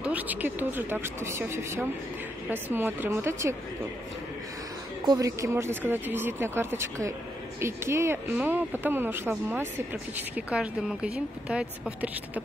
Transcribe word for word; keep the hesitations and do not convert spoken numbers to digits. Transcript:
Подушечки тут же, так что все-все-все рассмотрим. Вот эти коврики, можно сказать, визитная карточка Икея, но потом она ушла в массы, и практически каждый магазин пытается повторить что-то.